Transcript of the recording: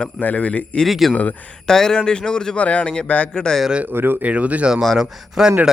നിലവിൽ ഇരിക്കുന്നത്. ടയർ കണ്ടീഷനെ കുറിച്ച് പറയുകയാണെങ്കിൽ ബാക്ക് ടയർ ഒരു 70%, ഫ്രണ്ട്.